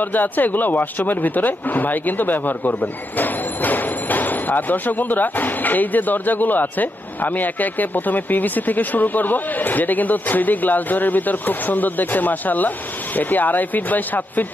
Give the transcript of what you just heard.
দরজা আছে, এগুলো ওয়াশরুমের ভিতরে ভাই কিন্তু ব্যবহার করবেন। আর দর্শক বন্ধুরা, এই যে দরজাগুলো আছে, আমি একে একে প্রথমে পিভিসি থেকে শুরু করব, যেটা কিন্তু 3D glass ডোরের ভিতর খুব সুন্দর দেখতে মাশাআল্লাহ। এটি 2.5 feet by 7 fit.